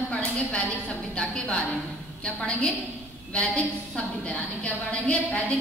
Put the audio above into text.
पढ़ेंगे वैदिक सभ्यता के बारे में। क्या पढ़ेंगे? वैदिक सभ्यता, यानी क्या पढ़ेंगे? वैदिक।